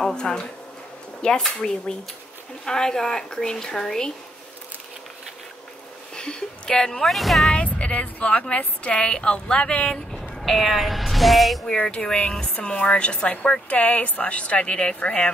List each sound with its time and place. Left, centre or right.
0.0 s a woman's voice: centre
6.1 s a woman's voice: centre
7.1 s speech: centre
7.5 s speech: left
10.1 s speech: centre
11.6 s speech: centre